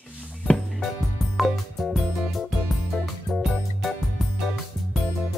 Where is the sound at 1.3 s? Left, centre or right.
Centre.